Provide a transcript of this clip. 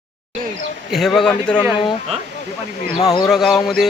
हे बघा मित्रांनो, माहोरा गावामध्ये.